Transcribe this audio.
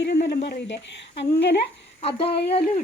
എന്നെല്ലാം പറയില്ലേ, അങ്ങനെ അതായാലും.